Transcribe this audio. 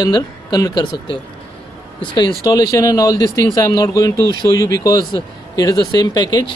अंदर कनेक्ट कर सकते हो। इसका installation and all this things I am not going to show you because it is the same package.